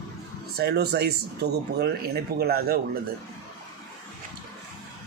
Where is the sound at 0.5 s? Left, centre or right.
Right.